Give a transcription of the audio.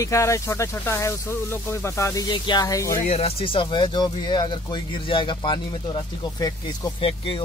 दिखा रहा है, छोटा छोटा है, उस लोग को भी बता दीजिए क्या है ये। और ये रस्सी सब है जो भी है, अगर कोई गिर जाएगा पानी में तो रस्सी को फेंक के, इसको फेंक के।